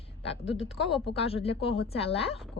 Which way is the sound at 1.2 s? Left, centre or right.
Left.